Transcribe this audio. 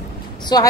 So.